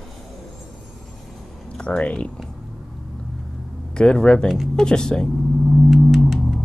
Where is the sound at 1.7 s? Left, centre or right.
Centre.